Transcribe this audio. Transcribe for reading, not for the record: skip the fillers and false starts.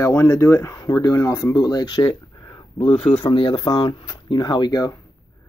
I wanted to do it. We're doing it on some bootleg shit. Bluetooth from the other phone. You know how we go.